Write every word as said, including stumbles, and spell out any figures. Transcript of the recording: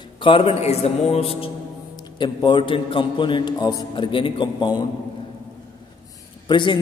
Carbon is the most important component of organic compound. Present.